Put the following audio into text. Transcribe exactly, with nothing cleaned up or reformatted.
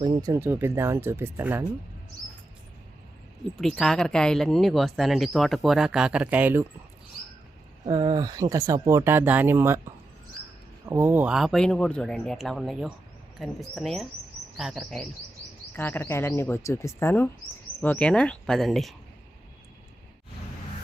కొంచెం చూపిద్దామని చూపిస్తున్నాను. ఇప్పుడు ఈ కాకరకాయలన్నీ కోస్తానండి. తోటకూర, కాకరకాయలు, ఇంకా సపోటా, దానిమ్మ. ఓ ఆ పైన కూడా చూడండి ఎట్లా ఉన్నాయో, కనిపిస్తున్నాయా కాకరకాయలు? కాకరకాయలన్నీ కోసి చూపిస్తాను. ఓకేనా? పదండి.